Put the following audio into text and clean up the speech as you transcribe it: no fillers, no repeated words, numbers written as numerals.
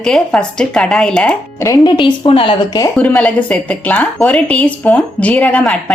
First கடாயில 2 teaspoon அளவுக்கு குருமிளகு சேர்த்துக்கலாம். 1 டீஸ்பூன் ஜீரகம் ஆட்.